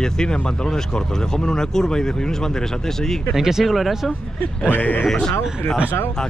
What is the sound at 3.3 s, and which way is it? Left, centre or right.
Speech, centre.